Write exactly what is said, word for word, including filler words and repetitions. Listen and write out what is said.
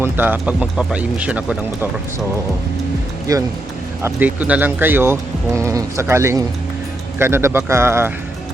Pumunta pag magpapa-emission ako ng motor. So, yun, update ko na lang kayo kung sakaling gano'n na ba ka.